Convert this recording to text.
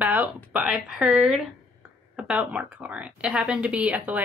About, but I've heard about Mark Laurent. It happened to be at the